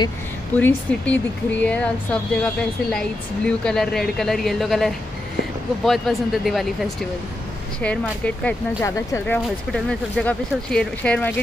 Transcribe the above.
पूरी सिटी दिख रही है और सब जगह पे ऐसे lights, blue colour, red colour, yellow colour. को बहुत पसंद है दिवाली festival. Share market का इतना ज़्यादा चल रहा है, हॉस्पिटल में सब जगह पे सब शेयर मार्केट।